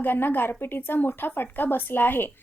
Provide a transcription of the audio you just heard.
भागांना गारपिटीचा मोठा फटका बसला आहे.